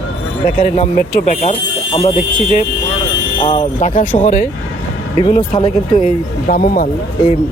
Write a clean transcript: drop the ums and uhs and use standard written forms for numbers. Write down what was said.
বেকারির নাম metro bakers. আমরা দেখছি যে ঢাকা শহরে বিভিন্ন স্থানে কিন্তু এই ভ্রাম্যমাণ এই